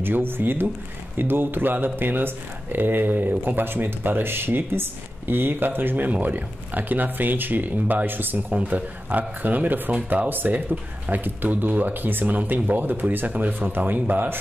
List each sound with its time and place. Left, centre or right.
0.0 s speech: right
8.5 s speech: right